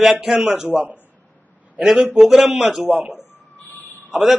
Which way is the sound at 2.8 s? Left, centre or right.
Right.